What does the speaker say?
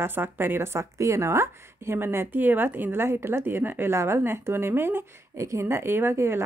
රසක් පැණි රසක් තියෙනවා. එහෙම නැති ඒවත් ඉඳලා හිටලා තියෙන වෙලාවල් නැතුව නෙමෙයිනේ. ඒක හින්දා ඒ වගේ.